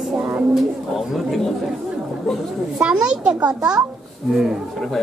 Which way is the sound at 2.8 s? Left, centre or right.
Centre.